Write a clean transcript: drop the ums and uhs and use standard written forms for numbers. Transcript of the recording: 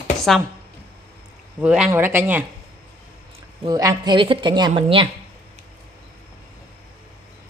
Xong, vừa ăn rồi đó cả nhà, vừa ăn theo ý thích cả nhà mình nha.